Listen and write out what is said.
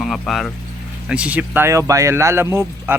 Mga par. Nagsiship tayo via Lalamove.